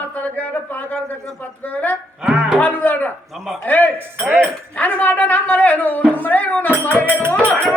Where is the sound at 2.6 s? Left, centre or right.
Left.